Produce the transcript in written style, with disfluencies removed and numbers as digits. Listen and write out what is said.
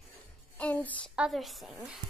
And other thing.